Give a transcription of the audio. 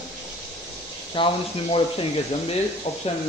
Gaven is nu mooi op zijn gsm bezig, op zijn